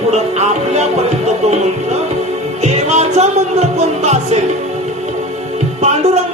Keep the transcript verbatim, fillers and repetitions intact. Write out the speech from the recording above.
पुढं आपल्यापर्यंत तो मंत्र, देवाचा मंत्र कोणता असेल, पांडुरंग.